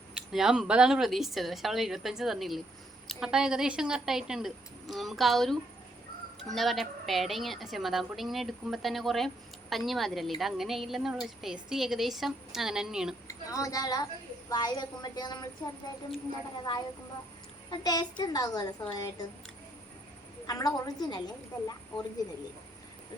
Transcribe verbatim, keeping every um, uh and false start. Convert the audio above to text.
ഞാൻ അമ്പതാണ് പ്രതീക്ഷിച്ചത്, പക്ഷെ അവൾ എഴുപത്തഞ്ച് തന്നില്ലേ. അപ്പം ഏകദേശം കറക്റ്റായിട്ടുണ്ട്. നമുക്ക് ആ ഒരു എന്താ പറയുക, പേട ഇങ്ങനെ ബദാം പൊടി ഇങ്ങനെ എടുക്കുമ്പോൾ തന്നെ കുറേ പഞ്ഞി മാതിരല്ലേ, ഇത് അങ്ങനെ ഇല്ലെന്നുള്ളൂ. പക്ഷെ ടേസ്റ്റ് ഏകദേശം അങ്ങനെ തന്നെയാണ്. അതല്ല, വായി വെക്കുമ്പോഴത്തേക്ക് നമ്മൾ ചെറുതായിട്ടും എന്താ പറയുക, വായി വെക്കുമ്പോൾ ടേസ്റ്റ് ഉണ്ടാകുമല്ലോ സ്വാഭാവികമായിട്ടും. നമ്മളെ ഒറിജിനല്ലേ, ഇതല്ല ഒറിജിനല്ലേ.